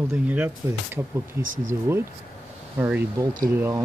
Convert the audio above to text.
Holding it up with a couple of pieces of wood. Already bolted it all.